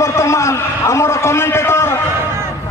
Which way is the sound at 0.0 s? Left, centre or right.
Left.